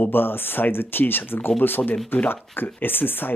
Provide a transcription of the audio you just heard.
ーバーサイズ T シャツ5分袖ブラック S サイ